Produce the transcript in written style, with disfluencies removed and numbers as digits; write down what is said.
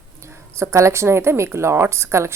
So collection అయితే మీకు LADS collection.